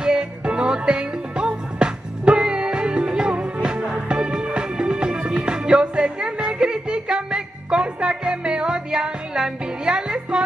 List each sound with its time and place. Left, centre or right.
0.0 s music: right